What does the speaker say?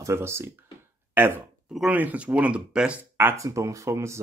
I've ever seen. Ever. It's one of the best acting performances.